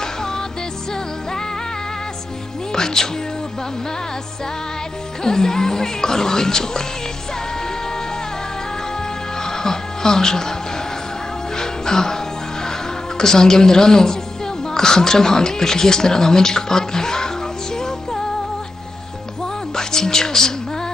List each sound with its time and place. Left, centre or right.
0.0 s music: centre
2.7 s speech: centre
5.2 s speech: left
9.4 s music: left
11.5 s music: left
13.2 s speech: centre
17.7 s music: centre
19.7 s a sound: centre